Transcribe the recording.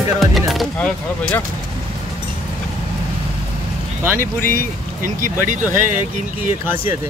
करवा दी ना। खा लो भैया। पानी पूरी इनकी बड़ी तो है एक, इनकी ये खासियत है।